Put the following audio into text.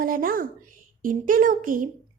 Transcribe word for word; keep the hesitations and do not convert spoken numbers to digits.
వలన ఇంటిలోకి.